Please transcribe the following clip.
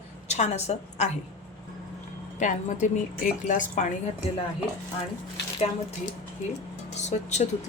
छान असं आहे. पॅनमध्ये मी एक ग्लास पाणी घातलेलं आहे आणि त्यामध्ये हे स्वच्छ धुतले.